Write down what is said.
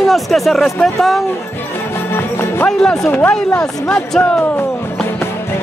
Que se respetan, bailan sus bailas, macho.